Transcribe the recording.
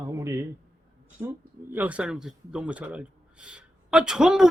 우리 응? 약사님도 너무 잘 알죠. 아, 전부.